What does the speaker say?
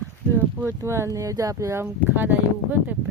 પોતવાને આપણે આમ ખાડા એવું હોય ને.